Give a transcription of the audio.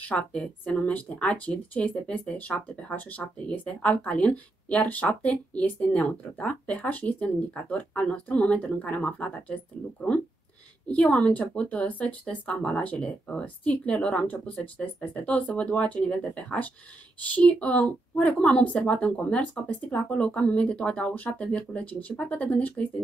7 se numește acid, ce este peste 7, pH 7 este alcalin, iar 7 este neutru, da? pH este un indicator al nostru în momentul în care am aflat acest lucru. Eu am început să citesc ambalajele sticlelor, am început să citesc peste tot, să văd ce nivel de pH și oarecum am observat în comerț că pe sticlă acolo cam în medie toate au 7,5 și parcă te gândești că este